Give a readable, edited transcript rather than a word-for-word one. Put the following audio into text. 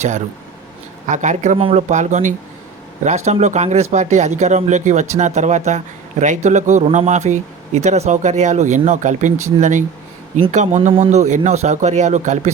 ఆ కార్యక్రమంలో పాల్గొని రాష్ట్రంలో కాంగ్రెస్ పార్టీ అధికారంలోకి వచ్చిన తర్వాత రైతులకు రుణమాఫీ, ఇతర సౌకర్యాలు ఎన్నో కల్పించిందని, ఇంకా ముందు ముందు ఎన్నో సౌకర్యాలు.